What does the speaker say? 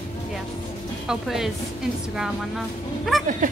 Yeah. I'll put his Instagram on now.